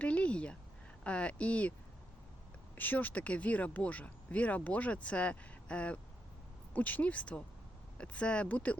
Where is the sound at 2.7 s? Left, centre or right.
Left.